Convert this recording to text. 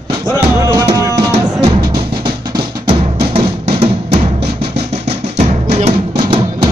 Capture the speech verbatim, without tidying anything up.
Twende.